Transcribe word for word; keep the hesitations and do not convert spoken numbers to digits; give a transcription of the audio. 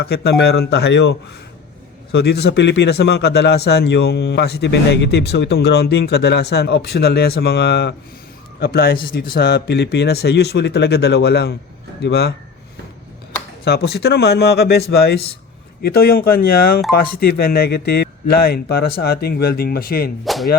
Socket na meron tayo. So dito sa Pilipinas naman, kadalasan yung positive and negative. So itong grounding, kadalasan optional na yan sa mga appliances dito sa Pilipinas. Eh, usually talaga dalawa lang, di ba? Tapos ito naman, mga ka-Best Buys, ito yung kanyang positive and negative line para sa ating welding machine. So yan.